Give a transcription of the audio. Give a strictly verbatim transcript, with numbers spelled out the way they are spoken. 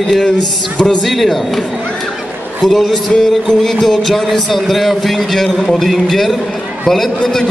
Генс, Бразилия. Художествен ръководител Джанис Андреа Фингер Модингер. Балетната